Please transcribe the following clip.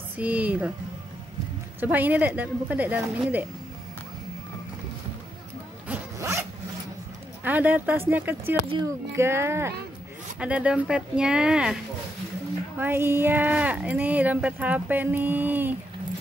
Seal. Coba ini dek, buka dek dalam ini dek. Ada tasnya kecil juga. Ada dompetnya. Wah iya, ini dompet HP nih.